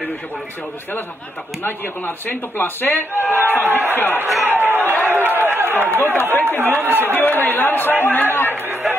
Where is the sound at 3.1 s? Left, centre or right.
Right.